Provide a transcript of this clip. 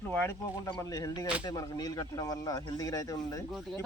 వాడిపోకుండా మళ్ళీ హెల్దీగా అయితే మనకు నీళ్ళు కట్టడం వల్ల హెల్దీగా అయితే ఉంది.